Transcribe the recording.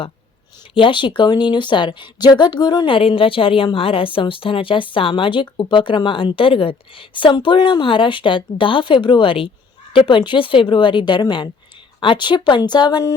या शिकवणीनुसार जगद्गुरू नरेंद्राचार्य महाराज संस्थानाच्या सामाजिक उपक्रमाअंतर्गत संपूर्ण महाराष्ट्रात 10 फेब्रुवारी ते 25 फेब्रुवारी दरम्यान 855.